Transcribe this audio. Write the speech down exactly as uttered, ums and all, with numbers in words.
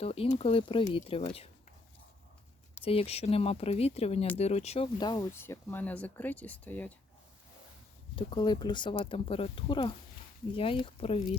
То інколи провітрювати. Це якщо нема провітрювання, дирочок, да, ось як в мене закриті стоять, то коли плюсова температура, я їх провітрюю.